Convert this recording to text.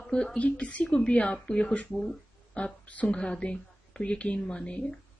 ये किसी को भी आप ये खुशबू आप सुंघा दें तो यकीन माने।